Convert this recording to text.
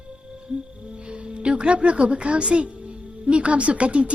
ดูครอบครัวของพวกเขาสิ มีความสุขกันจริงๆ